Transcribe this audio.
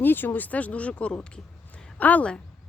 Дні чомусь теж дуже короткі. Але